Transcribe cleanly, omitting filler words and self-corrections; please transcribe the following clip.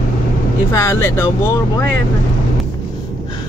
If I let the avoidable happen.